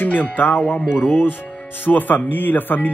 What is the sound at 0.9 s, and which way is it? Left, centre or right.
Speech, left.